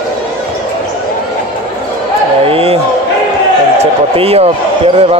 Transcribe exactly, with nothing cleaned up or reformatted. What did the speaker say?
Y ahí el Chepotillo pierde.